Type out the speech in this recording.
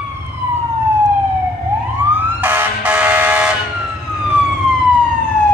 (no speech)